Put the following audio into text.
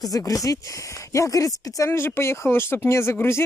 Загрузить. Я, говорит, специально же поехала, чтобы мне загрузили.